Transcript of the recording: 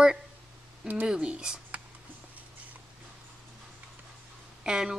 Movies. And